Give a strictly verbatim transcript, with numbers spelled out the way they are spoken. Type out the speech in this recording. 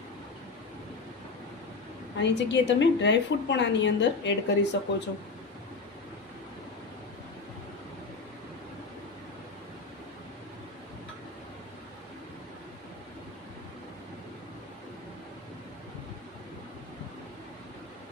આની જગ્યાએ તમે ડ્રાયફ્રૂટ પણ આની અંદર એડ કરી શકો છો.